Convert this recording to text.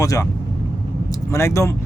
মজা, মানে একদম।